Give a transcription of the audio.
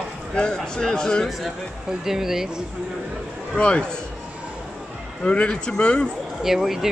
Yeah, see you soon. What are you doing with these? Right. Are we ready to move? Yeah, what are you doing?